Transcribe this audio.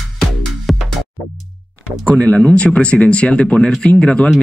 Con el anuncio presidencial de poner fin gradualmente